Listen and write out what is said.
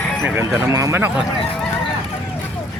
Ang ganda ng mga manok, oh.